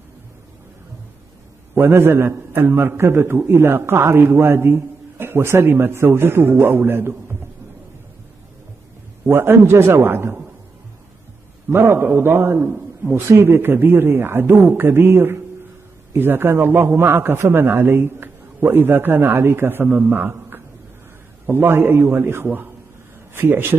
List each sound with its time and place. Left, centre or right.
1.8 s a man's voice: right
9.2 s a man's voice: right
11.7 s a man's voice: right
13.1 s a man's voice: right